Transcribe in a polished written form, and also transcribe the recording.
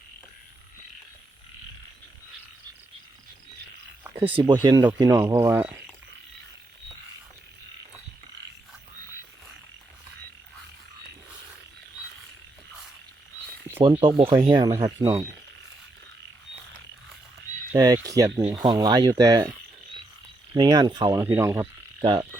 คือสิบ่เห็นดอกพี่น้อง เพราะว่า ฝนตกบ่ค่อยแฮงนะครับพี่น้อง แต่เขียดนี่ฮ้องหลายอยู่ แต่ในงานเข้านะพี่น้องครับ ก็